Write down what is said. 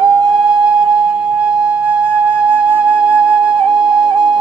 (no speech)